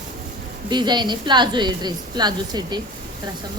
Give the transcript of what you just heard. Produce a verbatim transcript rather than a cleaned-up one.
Design आहे, palazzo आहे, dress palazzo set आहे. तर असा.